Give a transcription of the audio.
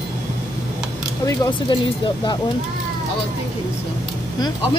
Are we also gonna use that one? I was thinking so. Hmm?